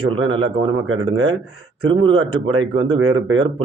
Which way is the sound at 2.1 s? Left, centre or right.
Right.